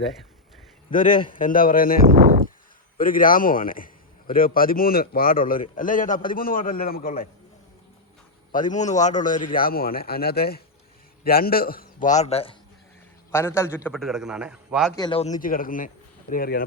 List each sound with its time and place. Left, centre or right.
0.9 s a man's voice: left
3.0 s a man's voice: left
8.5 s a man's voice: left
13.3 s a man's voice: centre
14.9 s a man's voice: centre